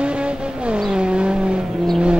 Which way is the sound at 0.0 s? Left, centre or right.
Right.